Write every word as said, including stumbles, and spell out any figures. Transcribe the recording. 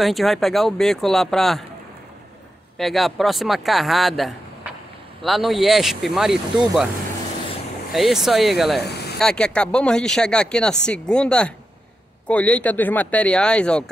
A gente vai pegar o beco lá pra pegar a próxima carrada. Lá no I E S P, Marituba. É isso aí, galera. Aqui acabamos de chegar aqui na segunda colheita dos materiais, ó.